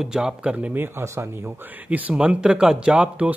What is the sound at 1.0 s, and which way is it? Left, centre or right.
Speech, right.